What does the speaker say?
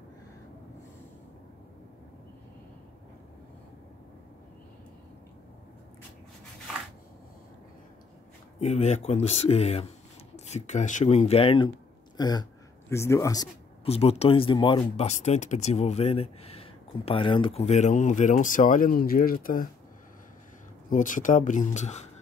E é quando chega o inverno, os botões demoram bastante para desenvolver, né? Comparando com o verão. No verão você olha, num dia já tá, no outro já tá abrindo.